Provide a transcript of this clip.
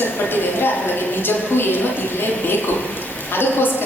ಪಟ್ಟಿದೆ ಅಂದರೆ ಅದರೊಳಗೆ ನಿಜಕ್ಕೂ ಏನೋ ಇರಲೇಬೇಕು. ಅದಕ್ಕೋಸ್ಕರ.